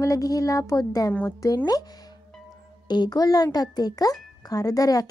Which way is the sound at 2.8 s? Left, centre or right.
Left.